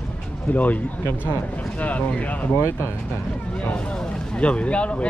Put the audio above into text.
彼落去。检查，无彼等等。伊也袂。